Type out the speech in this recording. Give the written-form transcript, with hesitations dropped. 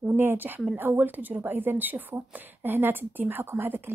وناجح من أول تجربه. إذا شوفوا هنا تدي معكم هذاك.